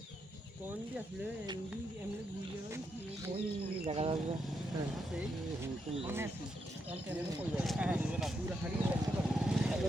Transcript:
কোন দিয়ে আসলে এমনি এমনি ঘুরে। ওই দেখা যাচ্ছে। হ্যাঁ। পুরো হারিয়ে।